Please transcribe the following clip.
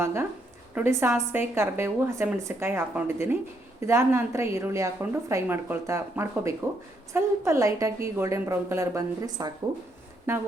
ನೋಡಿ, ಸಾಸಿವೆ, ಕರಿಬೇವು, ಹಸಿಮೆಣಸಿನ್ಕಾಯಿ ಹಾಕ್ಕೊಂಡಿದ್ದೀನಿ. ಇದಾದ ನಂತರ ಈರುಳ್ಳಿ ಹಾಕ್ಕೊಂಡು ಫ್ರೈ ಮಾಡ್ಕೋಬೇಕು. ಸ್ವಲ್ಪ ಲೈಟಾಗಿ golden brown colour ಬಂದರೆ ಸಾಕು. ನಾವು.